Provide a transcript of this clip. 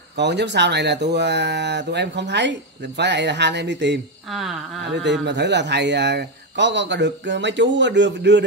Còn nhóm sau này là tụi em không thấy, thì phải là hai anh em đi tìm. Đi tìm mà thử là thầy có được mấy chú đưa.